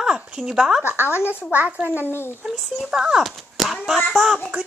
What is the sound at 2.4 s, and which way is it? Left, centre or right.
Speech, centre.